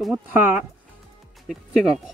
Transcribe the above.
Muab tha, ces kom.